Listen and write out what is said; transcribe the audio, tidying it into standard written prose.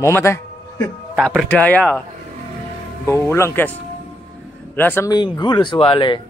Mumet eh. Tak berdaya. Bulang, guys. Lah seminggu lho soale.